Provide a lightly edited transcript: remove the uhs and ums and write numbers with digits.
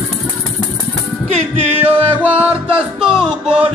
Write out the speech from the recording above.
Chi Dio ve guarda sto buon.